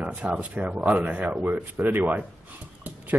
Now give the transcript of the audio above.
It's Harvest Power. I don't know how it works, but anyway, check.